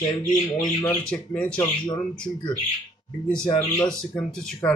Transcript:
Sevdiğim oyunları çekmeye çalışıyorum çünkü bilgisayarımda sıkıntı çıkar.